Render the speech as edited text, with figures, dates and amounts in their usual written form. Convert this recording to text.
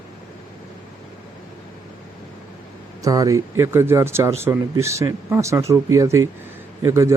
ધારી 1465 રૂપિયાથી 1000.